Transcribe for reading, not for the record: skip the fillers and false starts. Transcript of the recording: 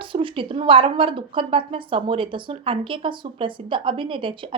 सृष्टीतून वारंवार दुःखद बातम्या समोर येत असून आणखी एका सुप्रसिद्ध अभिनेत्याची.